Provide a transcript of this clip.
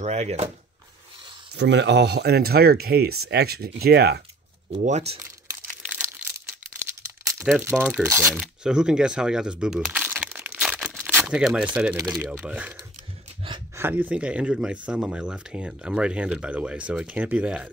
Dragon. From an entire case. Actually, yeah. What? That's bonkers, man. So who can guess how I got this boo-boo? I think I might have said it in a video, but how do you think I injured my thumb on my left hand? I'm right-handed, by the way, so it can't be that.